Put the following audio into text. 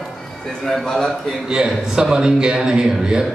Sesnarayan Balak came. Yeah, somebody in Guyana here, yeah.